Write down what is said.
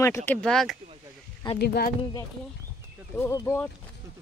टमाटर के बाग, अभी बाग में बैठे हैं तो बहुत।